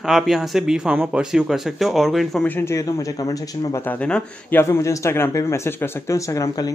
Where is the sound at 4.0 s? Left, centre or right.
Centre.